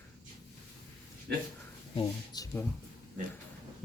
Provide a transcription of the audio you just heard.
네? 예, 지금. 네.